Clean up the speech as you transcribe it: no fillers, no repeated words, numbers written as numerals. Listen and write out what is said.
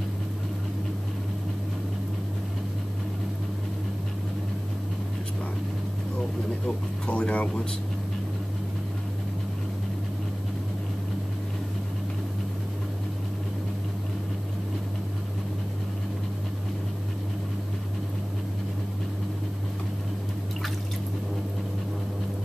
Just by opening it up and pulling outwards.